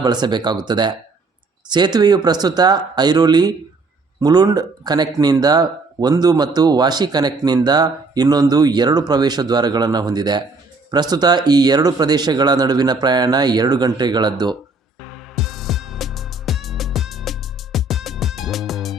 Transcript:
ಬಳಸಬೇಕಾಗುತ್ತದೆ. ಸೇತುವೆಯು ಪ್ರಸ್ತುತ ಐರೋಲಿ ಮುಲುಂಡ್ ಕನೆಕ್ಟ್ನಿಂದ ಒಂದು ಮತ್ತು ವಾಶಿ ಕನೆಕ್ಟ್ನಿಂದ ಇನ್ನೊಂದು ಎರಡು ಪ್ರವೇಶ ದ್ವಾರಗಳನ್ನು ಹೊಂದಿದೆ. ಪ್ರಸ್ತುತ ಈ ಎರಡು ಪ್ರದೇಶಗಳ ನಡುವಿನ ಪ್ರಯಾಣ 2 ಗಂಟೆಗಳದ್ದು.